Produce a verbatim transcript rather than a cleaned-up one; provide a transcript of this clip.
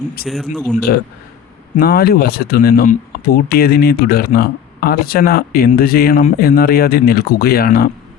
ചേർന്നുകൊണ്ട് നാലു വശത്തു നിന്നും പൂട്ടിയതിനെ തുടർന്ന് അർച്ചന എന്തു ചെയ്യണം എന്നറിയാതെ നിൽക്കുകയാണ്.